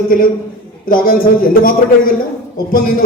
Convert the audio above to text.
വിധത്തിൽ ഇതാകാൻ സാധിച്ചു. എന്റെ മാത്രം കഴിവല്ല, ഒപ്പം നിന്ന്.